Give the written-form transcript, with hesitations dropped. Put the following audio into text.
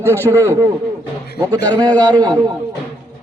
అధ్యక్షుడు ముక్కు ధర్మయ్య గారు.